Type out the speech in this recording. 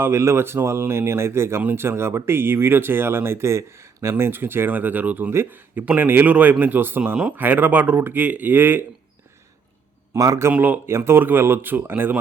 వెళ్ళి వచ్చిన వాళ్ళని నేనైతే గమనించాను కాబట్టి ఈ వీడియో చేయాలని అయితే నిర్ణయించుకుని చేయడం అయితే జరుగుతుంది. ఇప్పుడు నేను ఏలూరు వైపు నుంచి వస్తున్నాను. హైదరాబాద్ రూట్కి ఏ మార్గంలో ఎంతవరకు వెళ్ళొచ్చు అనేది.